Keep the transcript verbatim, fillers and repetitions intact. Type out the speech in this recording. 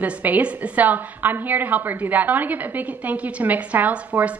The space. So I'm here to help her do that. I wanna give a big thank you to Mixtiles for